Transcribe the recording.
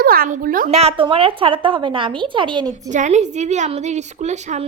আমগুলো? না, তোমার আর ছাড়াতে হবে না, আমিই ছাড়িয়ে নিচ্ছি। জানিস দিদি, আমাদের স্কুলের সামনে।